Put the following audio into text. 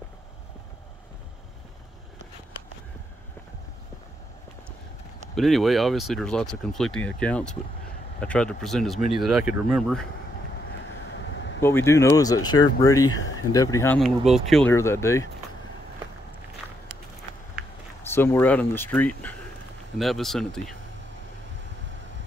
But anyway, obviously there's lots of conflicting accounts, but I tried to present as many that I could remember. What we do know is that Sheriff Brady and Deputy Heinlein were both killed here that day, somewhere out in the street in that vicinity.